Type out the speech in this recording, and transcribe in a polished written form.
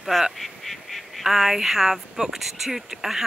But I have booked 2.5